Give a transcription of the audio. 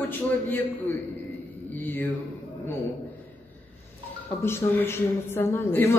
Человек и, ну... Обычно он очень эмоциональный.